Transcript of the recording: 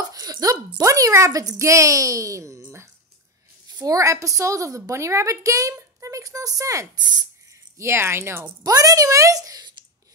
The Bunny Rabbit Game. 4 episodes of the Bunny Rabbit Game? That makes no sense. Yeah, I know. But anyways,